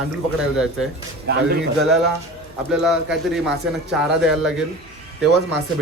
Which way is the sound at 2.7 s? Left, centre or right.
Centre.